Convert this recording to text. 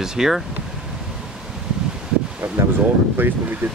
Is here. That was all replaced when we did